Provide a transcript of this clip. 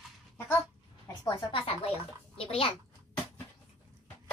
Nako, nag-sponsor pa Subway, oh. Libre yan.